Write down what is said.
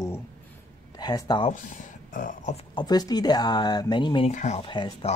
Hairstyles. Obviously there are many, many kind of hairstyles.